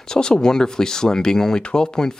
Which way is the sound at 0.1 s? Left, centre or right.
Centre.